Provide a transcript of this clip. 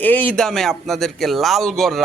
এই দামে আপনাদেরকে লাল গররা।